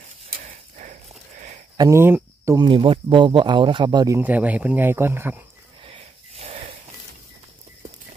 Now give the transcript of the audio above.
อันนี้ตุ่มนี่บ่เอานะครับ บ่าวดินจะไว้ให้เพิ่นใหญ่ก่อนครับ